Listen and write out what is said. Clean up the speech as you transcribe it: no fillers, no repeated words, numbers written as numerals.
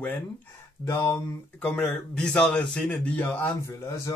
When, dan komen er bizarre zinnen die jou aanvullen.